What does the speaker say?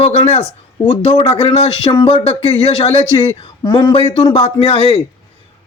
करण्यास उद्धव ठाकरेंना 100% यश आल्याची मुंबईतून बातमी आहे.